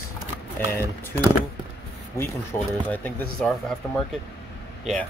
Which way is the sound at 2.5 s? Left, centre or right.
Centre.